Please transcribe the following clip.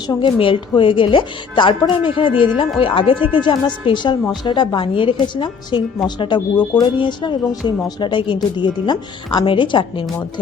সঙ্গে মেল্ট হয়ে গেলে তারপরে আমি এখানে দিয়ে দিলাম ওই আগে থেকে যে আমরা স্পেশাল মশলাটা বানিয়ে রেখেছিলাম, সেই মশলাটা গুঁড়ো করে নিয়েছিলাম এবং সেই মশলাটাই কিন্তু দিয়ে দিলাম আমের এই চাটনির মধ্যে।